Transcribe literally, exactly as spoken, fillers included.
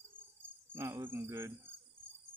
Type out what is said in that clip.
Not looking good.